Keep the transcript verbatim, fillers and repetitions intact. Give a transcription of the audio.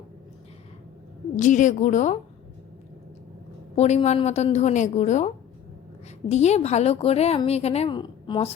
জিরে গুঁড়ো, পরিমাণ মতন ধনে গুঁড়ো দিয়ে ভালো করে আমি এখানে মশলা।